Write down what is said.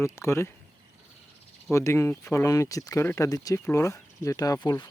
রোধ করে, অধিক ফলন নিশ্চিত করে। এটা দিচ্ছি ফ্লোরা, যেটা ফুল।